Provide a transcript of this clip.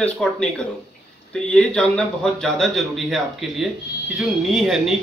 Squat नहीं करूं। तो ये जानना बहुत ज़्यादा जरूरी है आपके लिए कि जो नी है, नी।